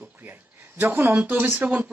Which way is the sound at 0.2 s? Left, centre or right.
Right.